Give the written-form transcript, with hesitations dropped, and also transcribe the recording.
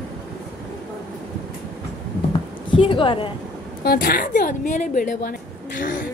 के गरे? थाहा थियो, मेरै भिडियो बनाए।